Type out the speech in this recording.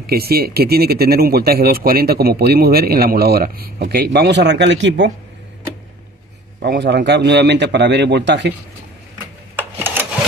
Que tiene que tener un voltaje 240, como pudimos ver en la moladora. Ok, vamos a arrancar el equipo. Vamos a arrancar nuevamente para ver el voltaje.